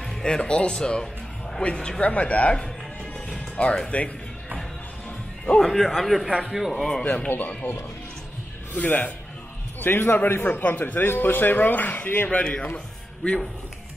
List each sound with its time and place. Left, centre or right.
0.2 s speech: centre
3.3 s music: left
3.9 s speech: left
5.6 s speech: centre
7.1 s a man's voice: left
8.7 s a man's voice: left
9.8 s a man's voice: left
12.3 s a man's voice: left